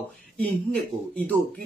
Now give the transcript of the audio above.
င်း ဤနှစ်ကို ဤသို့ပြု